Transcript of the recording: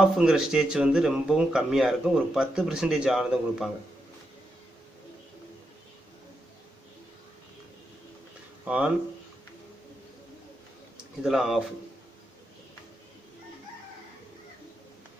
ஆஃப்ங்கிற stage வந்து ரொம்பவும் கம்மியாக இருக்கும். ஒரு 10% ஆன் தான் கொடுப்பாங்க. ஆன், இதெல்லாம் ஆஃப்.